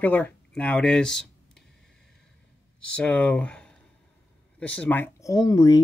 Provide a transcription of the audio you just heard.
Popular. Now it is. So this is my only